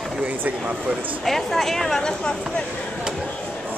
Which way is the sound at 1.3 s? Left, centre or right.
Centre.